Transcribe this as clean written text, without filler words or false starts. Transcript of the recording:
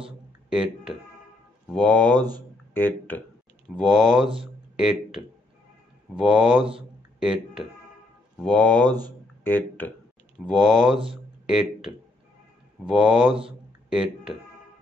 It, was it, was it, was it, was it, was it, was it.